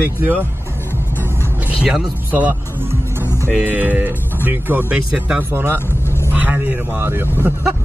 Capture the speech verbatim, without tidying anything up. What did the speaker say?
Bekliyor. Yalnız bu sabah ee, dünkü o beş setten sonra her yerim ağrıyor.